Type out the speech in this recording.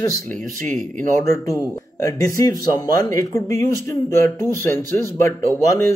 You see, in order to deceive someone, it could be used in two senses, but one is